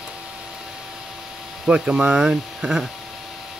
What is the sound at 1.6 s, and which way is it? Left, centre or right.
Speech, centre.